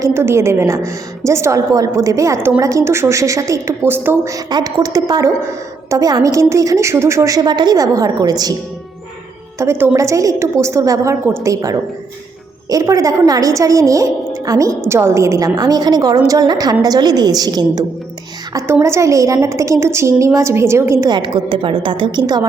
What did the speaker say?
কিন্তু দিয়ে দেবে না, জাস্ট অল্প অল্প দেবে। আর তোমরা কিন্তু সর্ষের সাথে একটু পোস্তও অ্যাড করতে পারো, তবে আমি কিন্তু এখানে শুধু সর্ষে বাটারই ব্যবহার করেছি, তবে তোমরা চাইলে একটু পোস্তর ব্যবহার করতেই পারো। এরপরে দেখো নাড়িয়ে চাড়িয়ে নিয়ে আমি জল দিয়ে দিলাম। আমি এখানে গরম জল না, ঠান্ডা জলই দিয়েছি কিন্তু। আর তোমরা চাইলে এই রান্নাটাতে কিন্তু চিংড়ি মাছ ভেজেও কিন্তু অ্যাড করতে পারো, তাতেও কিন্তু আমার।